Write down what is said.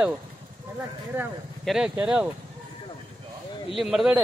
ಕೆರೆ ಕೆರೆ ಅವು ಇಲ್ಲಿ ಮರದಡೆ.